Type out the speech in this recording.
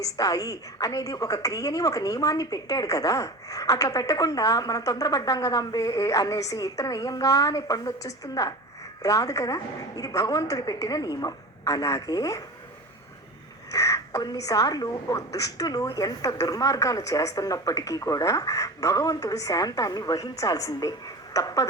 ఇస్తాయి అనేది ఒక క్రియని, ఒక నియమాన్ని పెట్టాడు కదా. అట్లా పెట్టకుండా మనం తొందరపడ్డాం కదా అనేసి ఇత్తనం వేయంగానే పండు వచ్చేస్తుందా? రాదు కదా. ఇది భగవంతుడు పెట్టిన నియమం. అలాగే కొన్నిసార్లు దుష్టులు ఎంత దుర్మార్గాలు చేస్తున్నప్పటికీ కూడా భగవంతుడు శాంతాన్ని వహించాల్సిందే, తప్పదు.